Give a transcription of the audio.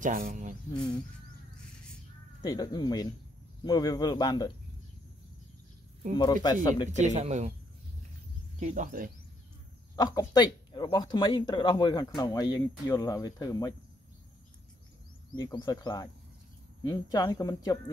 ចាល់មិញ តិចដូចមិនមែនមើលវាវិលបានដូច180ដឺក្រេ សាកមើលជួយដោះទៅអី ដោះកុបតិចរបស់ថ្មីយើងត្រូវដោះមើលខាងក្នុងឲ្យយើងយល់ថាវាធ្វើម៉េចយើងកុំសូវខ្លាចចោលនេះក៏មិនជប់។